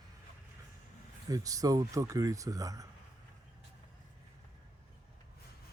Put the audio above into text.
हे चौथं केळीचं झाड.